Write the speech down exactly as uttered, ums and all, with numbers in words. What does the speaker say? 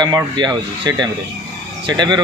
Amount ଦିଆହେଉଛି ସେ ଟାଇମ୍ରେ। ସେଇଟା ବି।